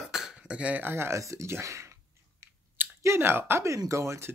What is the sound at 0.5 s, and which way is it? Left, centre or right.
Speech, right.